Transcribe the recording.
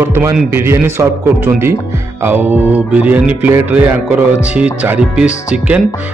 ବର୍ତ୍ତମାନ ବିରିୟାନୀ ସର୍ଭ କରୁଛନ୍ତି ଆଉ ବିରିୟାନୀ ପ୍ଲେଟ୍ରେ ୟାଙ୍କର ଅଛି 4 ପିସ୍ ଚିକେନ୍।